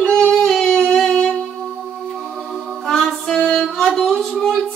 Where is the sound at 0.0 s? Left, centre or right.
Centre.